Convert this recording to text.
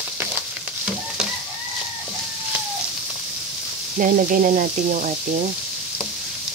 Lalagay na natin yung ating